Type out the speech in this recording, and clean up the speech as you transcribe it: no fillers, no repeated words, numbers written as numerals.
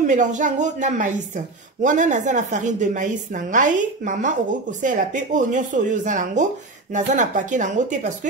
Mélange yango na maïs. Wana naza na farine de maïs na ngai. Mama, okoki kosalela mpe oyo nyonso oyo oza nango. Naza na paquet nango te parce que.